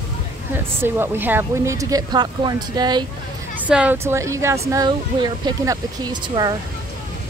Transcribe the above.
Let's see what we have. We need to get popcorn today. So to let you guys know, we are picking up the keys to our